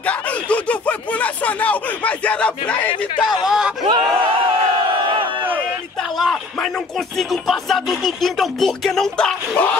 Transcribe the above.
Dudu foi pro Nacional, mas era pra ele tá lá. Ele tá lá, mas não consigo passar do Dudu, então por que não tá?